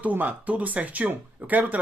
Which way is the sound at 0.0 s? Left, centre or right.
Right.